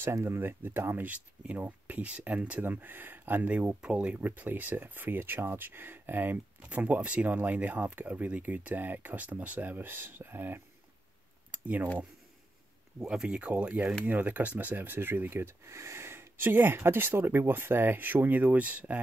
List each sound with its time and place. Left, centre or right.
0.0 s speech: right
1.0 s speech: right
2.6 s speech: right
11.5 s a sound: right
13.0 s speech: centre
13.4 s speech: right